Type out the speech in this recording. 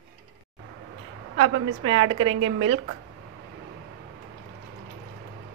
अब हम इसमें ऐड करेंगे मिल्क।